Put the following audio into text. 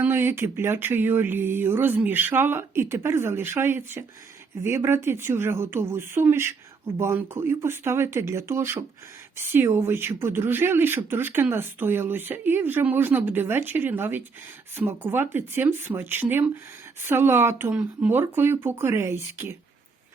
Киплячою олією розмішала, і тепер залишається вибрати цю вже готову суміш в банку і поставити для того, щоб всі овочі подружили, щоб трошки настоялося. І вже можна буде ввечері навіть смакувати цим смачним салатом, морквою по-корейськи.